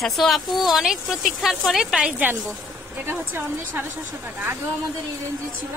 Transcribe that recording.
So আপু অনেক প্রতীক্ষার পরে প্রাইস জানবো। এটা হচ্ছে অনলি 750 টাকা। আগেও আমাদের এই রেঞ্জে ছিল।